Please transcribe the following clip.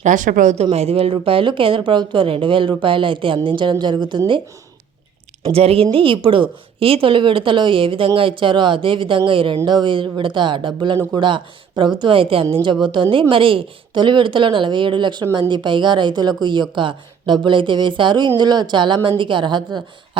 రాష్ట్ర ప్రభుత్వం 5,000 రూపాయలు, కేంద్ర ప్రభుత్వం 2,000 రూపాయలు అయితే అందించడం జరిగింది. ఇప్పుడు ఈ తొలి విడతలో ఏ విధంగా ఇచ్చారో అదే విధంగా ఈ రెండో విడత డబ్బులను కూడా ప్రభుత్వం అయితే అందించబోతోంది. మరి తొలి విడతలో 47 లక్షల మంది పైగా రైతులకు ఈ యొక్క డబ్బులు అయితే వేశారు. ఇందులో చాలామందికి అర్హత.